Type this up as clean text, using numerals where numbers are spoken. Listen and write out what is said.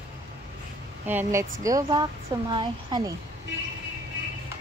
And let's go back to my honey.